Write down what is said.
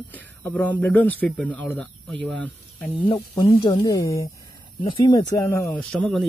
அப்புறம் blood worms feet பண்ணுவேன், அவ்வளோதான், ஓகேவா? அண்ட் இன்னும் கொஞ்சம் வந்து இன்னும் ஃபீமேல்ஸ்க்கான ஸ்டொமக் வந்து.